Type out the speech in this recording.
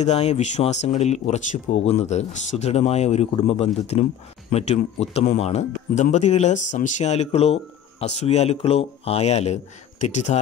വിശ്വാസങ്ങളിൽ ഉറച്ചു പോകുന്നത് സുദൃഢമായ ഒരു കുടുംബ ബന്ധത്തിനും മറ്റും ഉത്തമമാണ്. ദമ്പതികൾ സംശയാലുക്കളോ അസൂയാലുക്കളോ ആയാൽ തെറ്റിദ്ധാരണ.